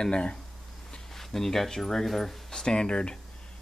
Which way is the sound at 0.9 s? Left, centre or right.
Centre.